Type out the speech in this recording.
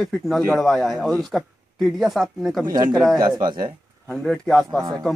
Feet नल गड़वाया है और उसका TDS आपने कभी चेक कराया है? के आसपास है, 100 के आसपास है।